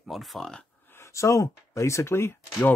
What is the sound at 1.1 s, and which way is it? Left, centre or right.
Speech, left.